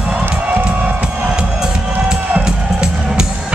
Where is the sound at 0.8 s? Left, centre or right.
Right.